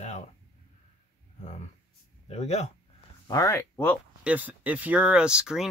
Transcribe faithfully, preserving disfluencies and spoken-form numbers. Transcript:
Out. Um, there we go. All right. Well, if if you're a screen